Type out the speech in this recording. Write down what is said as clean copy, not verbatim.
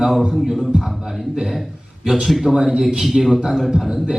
나올 확률은 반반인데 며칠 동안 이제 기계로 땅을 파는데.